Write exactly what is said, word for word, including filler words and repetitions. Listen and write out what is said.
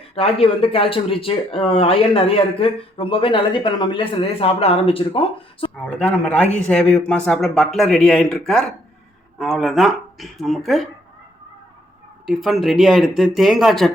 ராகி வந்து calcium rich, iron நிறைய இருக்குது, ரொம்பவே நல்லது. இப்போ நம்ம மில்லட்ஸ் நிறைய சாப்பிட ஆரம்பிச்சிருக்கோம். ஸோ அவ்வளோதான், நம்ம ராகி சேவை உப்புமா சாப்பிட பட்லர் ரெடி ஆகிட்டு இருக்கார். அவ்வளோதான், நமக்கு டிஃபன் ரெடி ஆகிடுது. தேங்காய் சட்னி.